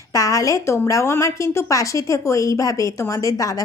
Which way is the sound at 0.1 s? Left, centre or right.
Left.